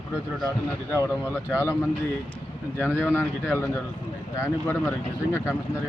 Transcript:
Approach road Autonagar ఇది అవడం వల్ల చాలామంది జనజీవనానికి ఇటే వెళ్ళడం జరుగుతుంది. దానికి కూడా మరి నిజంగా కమిషనర్.